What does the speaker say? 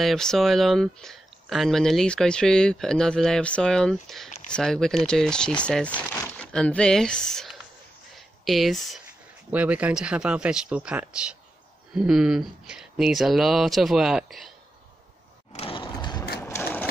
Layer of soil on, and when the leaves go through, put another layer of soil on. So we're going to do as she says. And this is where we're going to have our vegetable patch. Needs a lot of work.